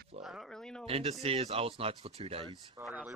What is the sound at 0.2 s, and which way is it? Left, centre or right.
Speech, centre.